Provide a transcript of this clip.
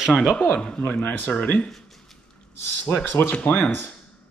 Shined up on really nice already. Slick. So what's your plans?